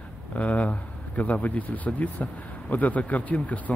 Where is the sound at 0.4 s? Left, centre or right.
Left.